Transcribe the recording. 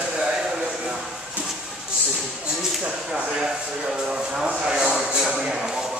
If any steps back,